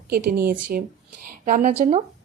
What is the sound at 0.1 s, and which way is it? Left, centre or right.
A woman's voice, right.